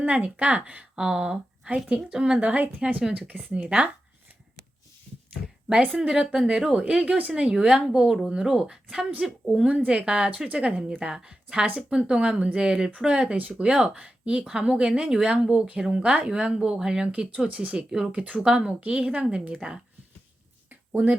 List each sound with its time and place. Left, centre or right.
0.0 s a woman's voice: right
0.9 s a woman's voice: right
6.0 s a woman's voice: centre
6.7 s a woman's voice: right
7.5 s a woman's voice: centre
9.2 s a woman's voice: centre
9.6 s a woman's voice: right
11.1 s a woman's voice: centre
17.1 s a woman's voice: right
17.7 s a woman's voice: centre
18.2 s speech: right
20.7 s a sound: right